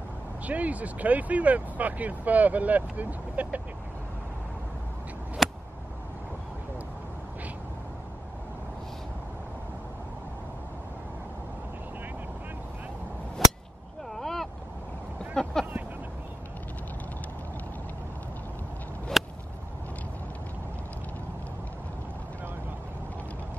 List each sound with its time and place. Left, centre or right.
0.5 s speech: right
5.4 s a sound: centre
14.1 s boat: centre
15.4 s vehicle: centre
19.2 s whip: centre